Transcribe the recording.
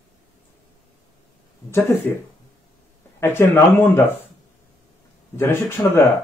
ಜತೆ ಸೇರು. HN Nagamohan Das ಜನಶಿಕ್ಷಣದ.